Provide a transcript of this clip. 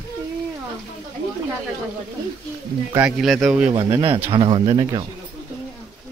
काकीलाई त उयो भन्दैन, छना भन्दैन क्या हो।